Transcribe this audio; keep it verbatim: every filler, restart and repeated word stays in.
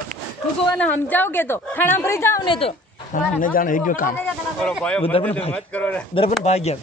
હું કોને સમજાવ કે તો થાણા પર જાવ ને તો. थाना नहीं जाना, एक काम। दर्पण भाई, दर्पण भाई गया।